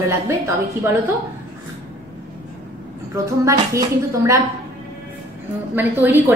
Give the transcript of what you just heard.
লাগবে। তবে কি বলতো, প্রথমবার খেয়ে কিন্তু তোমরা মানে তৈরি করে।